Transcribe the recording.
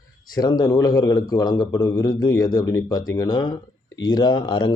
சிறந்த நூலகர்களுக்கு வழங்கப்படும் விருது எது அப்படின்னு பார்த்தீங்கன்னா இரா.